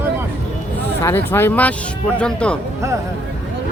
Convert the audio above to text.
6.5 মাস পর্যন্ত। হ্যাঁ।